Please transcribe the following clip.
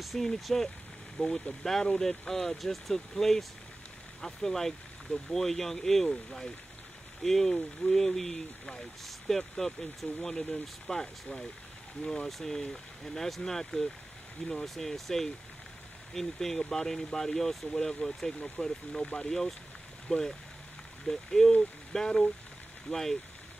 Seen it yet, but with the battle that just took place, I feel like the boy Young Ill, like, Ill really like stepped up into one of them spots, like, you know what I'm saying? And that's not to, you know what I'm saying, say anything about anybody else or whatever, or take no credit from nobody else, but the Ill battle, like,